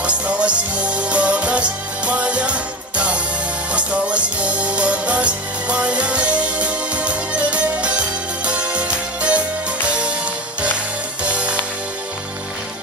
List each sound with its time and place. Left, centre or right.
0.0 s music: centre
11.2 s music: centre